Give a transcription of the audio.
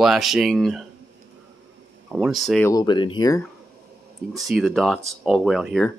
Flashing, I want to say a little bit in here. You can see the dots all the way out here.